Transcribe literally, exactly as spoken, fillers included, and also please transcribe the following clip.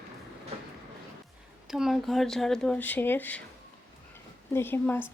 তো আমার ঘর ঝাড় দেওয়া শেষ। দেখি মাছ।